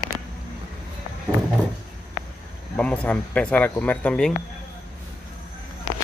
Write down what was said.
Vamos a empezar a comer también.